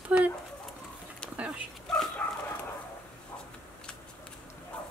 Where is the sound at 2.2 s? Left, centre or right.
Centre.